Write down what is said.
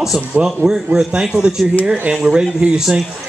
Awesome. Well, we're thankful that you're here, and we're ready to hear you sing.